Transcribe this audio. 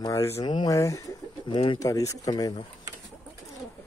Mas não é muito arisco também não.